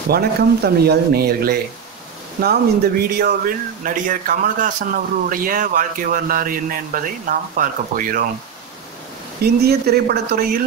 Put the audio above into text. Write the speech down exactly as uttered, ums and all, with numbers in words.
வணக்கம் தமிழ் நேயர்களே, நாம் இந்த வீடியோவில் நடிகர் கமல்ஹாசன் அவர்களுடைய வாழ்க்கை வரலாறு என்ன என்பதை நாம் பார்க்க போகிறோம். இந்திய திரைப்படத்துறையில்.